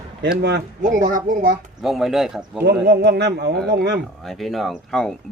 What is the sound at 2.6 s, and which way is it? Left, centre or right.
Speech, right.